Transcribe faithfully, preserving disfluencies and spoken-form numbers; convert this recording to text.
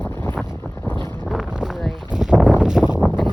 หินลูกเดือย